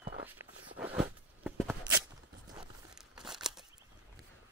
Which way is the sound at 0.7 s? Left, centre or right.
Centre.